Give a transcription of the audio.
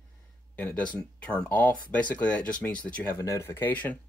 And it doesn't turn off. Basically, that just means that you have a notification.